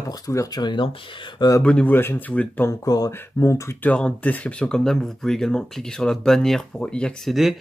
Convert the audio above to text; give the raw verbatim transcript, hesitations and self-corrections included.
Pour cette ouverture évidemment. Euh, abonnez-vous à la chaîne si vous ne l'êtes pas encore. Mon Twitter en description comme d'hab. Vous pouvez également cliquer sur la bannière pour y accéder.